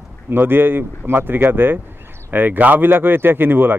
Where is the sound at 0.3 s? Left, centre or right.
Right.